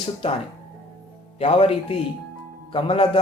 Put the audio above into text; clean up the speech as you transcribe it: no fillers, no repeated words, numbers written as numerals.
ಸುತ್ತಾನೆ. ಯಾವ ರೀತಿ ಕಮಲದ